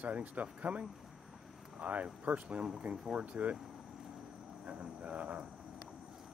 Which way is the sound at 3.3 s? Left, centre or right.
Right.